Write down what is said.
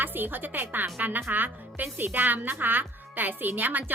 สีเขาจะแตกต่างกันนะคะ เป็นสีดำนะคะ แต่สีเนี้ยมันจะ